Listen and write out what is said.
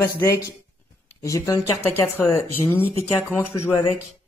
Pas ce deck. Et j'ai plein de cartes à 4, j'ai mini PK, comment je peux jouer avec?